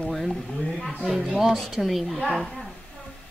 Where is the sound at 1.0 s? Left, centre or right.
Centre.